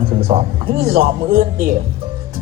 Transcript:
สือสอบ มึงสิสอบมื้ออื่นติ